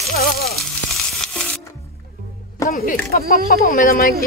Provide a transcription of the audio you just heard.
パパパも目玉焼き。